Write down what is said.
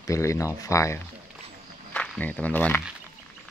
Mobil Innova ya. Nih teman-teman.